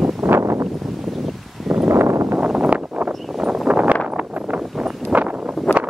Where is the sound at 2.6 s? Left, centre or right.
Right.